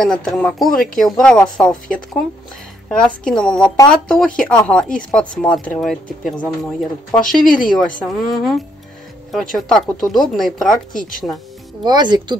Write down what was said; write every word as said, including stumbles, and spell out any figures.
На термоковрике убрала салфетку, раскинула лопатохи, ага, и подсматривает теперь за мной. Я тут пошевелилась. Угу. Короче, вот так вот удобно и практично. Вазик тут.